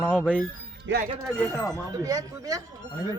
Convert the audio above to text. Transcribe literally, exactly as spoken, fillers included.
ભાઈ.